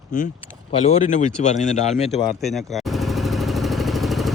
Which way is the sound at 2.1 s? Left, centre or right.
Centre.